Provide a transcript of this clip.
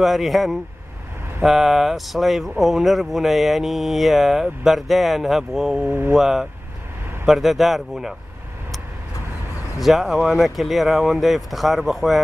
چواریان slave owner بوونە، یعنی بەردەیان هەبووە و بەردەدار بوونە. جا ئەوانە کە لێرە ئەوەندە ئفتخار بە خۆیان.